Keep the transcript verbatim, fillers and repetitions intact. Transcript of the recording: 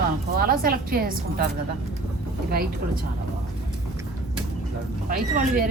అనుకో, అలా సెలెక్ట్ చేసుకుంటారు కదా. ఈ వైట్ కూడా చాలా బాగుంది. వైట్ వాళ్ళు వేరే.